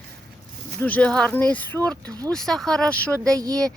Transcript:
Дуже гарний сорт, вуса хорошо дає.